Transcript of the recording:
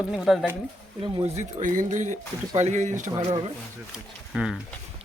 কোথায় দেখবেন? এটা মসজিদ, ওইখান থেকে একটু পালিয়ে গেলে জিনিসটা ভালো হবে। হুম।